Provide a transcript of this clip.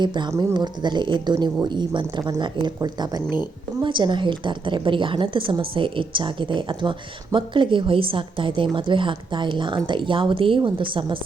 ಬ್ರಾಹ್ಮಿ ಮುಹೂರ್ತದಲ್ಲಿ ಎದ್ದು ನೀವು ಈ ಮಂತ್ರವನ್ನು ಹೇಳ್ಕೊಳ್ತಾ ಬನ್ನಿ. ತುಂಬ ಜನ ಹೇಳ್ತಾ ಇರ್ತಾರೆ, ಬರೀ ಹಣದ ಸಮಸ್ಯೆ ಹೆಚ್ಚಾಗಿದೆ ಅಥವಾ ಮಕ್ಕಳಿಗೆ ವಯಸ್ಸಾಗ್ತಾ ಇದೆ, ಮದುವೆ ಆಗ್ತಾ ಇಲ್ಲ ಅಂತ. ಯಾವುದೇ ಒಂದು ಸಮಸ್ಯೆ.